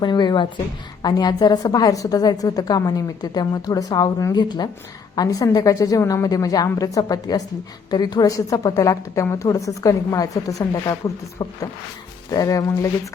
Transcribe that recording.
पण वेळ वाचेल. आणि आज जरासं बाहेरसुद्धा जायचं होतं कामानिमित्त, त्यामुळे थोडंसं आवरून घेतलं. आणि संध्याकाळच्या जेवणामध्ये म्हणजे आमरस चपाती असली तरी थोड्याशा चपात्या लागतात, त्यामुळे थोडंसंच कणिक मळायचं होतं संध्याकाळपुरतंच फक्त. तर मग लगेच.